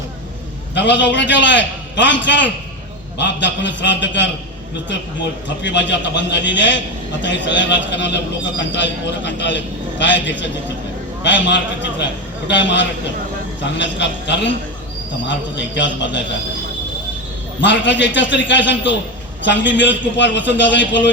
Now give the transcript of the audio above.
दरवाजा उघडा ठेवलाय, काम कर, बाप दाखवणं श्राद्ध कर. नुसतं थपकेबाजी आता बंद झालेली आहे. आता हे सगळ्या राजकारणाला लोक कंटाळले, पोरं कंटाळले. काय देशाचे चित्र आहे, काय महाराष्ट्राचं चित्र आहे, कुठं आहे महाराष्ट्र सांगण्याचं का कारण आता महाराष्ट्राचा इतिहास बदलायचा आहे. महाराष्ट्राचा इतिहास तरी काय सांगतो? सांगली, मिरज, कुपवाड वसंतदादांनी पळवली.